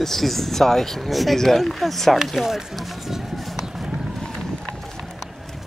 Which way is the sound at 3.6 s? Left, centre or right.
Centre.